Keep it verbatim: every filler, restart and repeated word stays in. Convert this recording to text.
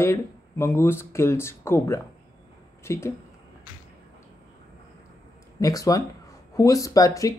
Mongoose kills cobra. ठीक है। Next one, who is Patrick?